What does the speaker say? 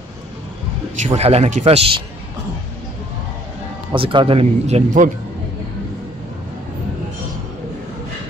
شوفوا الحالة هنا كيفاش. ازكادا جاي من فوق.